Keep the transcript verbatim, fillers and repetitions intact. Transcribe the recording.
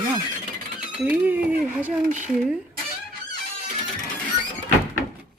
이 화장실.